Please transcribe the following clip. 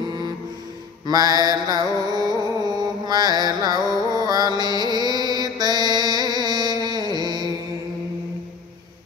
ម៉ែនៅ ម៉ែនៅអានេះទេ។